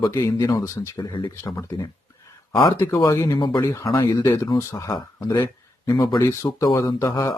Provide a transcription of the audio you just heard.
ಬಗ್ಗೆ ಇಂದಿನ ಒಂದು ಸಂಚಿಕೆಯಲ್ಲಿ ಹೇಳಲಿಕ್ಕೆ ಇಷ್ಟಪಡ್ತೀನಿ. ಆರ್ಥಿಕವಾಗಿ ನಿಮ್ಮ ಬಳಿ ಹಣ ಇಲ್ಲದೆ ಇದ್ರೂ ಸಹ, ಅಂದ್ರೆ ನಿಮ್ಮ ಬಳಿ ಸೂಕ್ತವಾದಂತಹ